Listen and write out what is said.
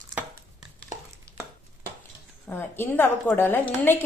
இந்த அவகோடால இன்னைக்கு